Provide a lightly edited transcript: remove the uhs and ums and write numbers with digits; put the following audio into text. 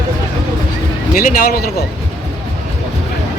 নিলে নেওয়ার মতো কম।